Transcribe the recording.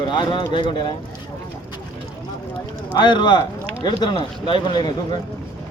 1000 ரூபா கேட்க வேண்டியதானே? 1000 ரூபா எடுத்துடணும். இந்த ஐபோன் தூக்கு.